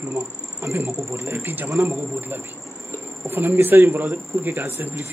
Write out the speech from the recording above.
An bɛɛ mako b'o de la, et puis jamana mako b'o de la bi. O fana message in fɔra pour que k'a simplifier.